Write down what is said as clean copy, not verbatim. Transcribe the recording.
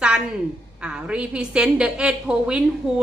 Sun represent the eight province who.